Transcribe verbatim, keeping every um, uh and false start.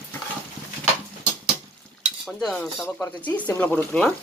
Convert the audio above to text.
கொஞ்சம் ஸ்டவ்வை குறைச்சி வச்சு சிம்மில் போட்டு விட்டுடலாம்.